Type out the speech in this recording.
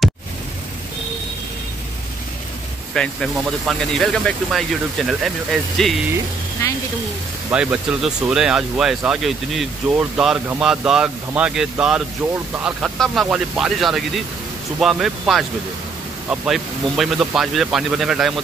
Friends, मैं हूं Mohammad Irfan Gani, welcome back to my YouTube channel MUSG 92। भाई बच्चे लोग तो सो रहे हैं। आज हुआ ऐसा कि इतनी जोरदार घमादार धमाकेदार जोरदार खतरनाक वाली बारिश आ रही थी सुबह में 5 बजे। अब भाई मुंबई में तो 5 बजे पानी भरने का टाइम होता।